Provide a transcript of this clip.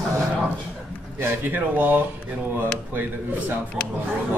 Yeah, if you hit a wall, it'll play the oof sound from Roblox.